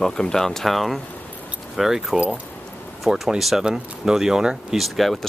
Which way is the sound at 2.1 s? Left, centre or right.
Right.